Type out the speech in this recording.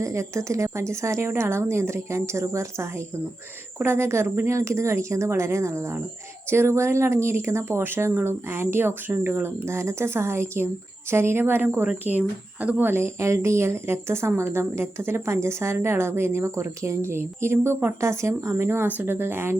രക്തത്തിലെ പഞ്ചസാരയുടെ അളവ് നിയന്ത്രിക്കാൻ ചെറുപയർ സഹായിക്കുന്നു. കൂടാതെ ഗർഭിണികൾക്ക് ഇത് കഴിക്കുന്നത് വളരെ നല്ലതാണ്. ചെറുപയറിൽ അടങ്ങിയിരിക്കുന്ന പോഷകങ്ങളും ആൻറ്റി ഓക്സിഡൻറ്റുകളും ദഹനത്തെ സഹായിക്കുകയും ശരീരഭാരം കുറയ്ക്കുകയും അതുപോലെ LDL, രക്തസമ്മർദ്ദം, രക്തത്തിലെ പഞ്ചസാരയുടെ അളവ് എന്നിവ കുറയ്ക്കുകയും ചെയ്യും. ഇരുമ്പ്, പൊട്ടാസ്യം, അമിനോ ആസിഡുകൾ,